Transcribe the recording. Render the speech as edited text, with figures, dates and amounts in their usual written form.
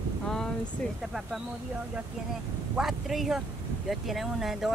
Ah, sí. Este papá murió, yo tiene cuatro hijos, yo tiene una, dos.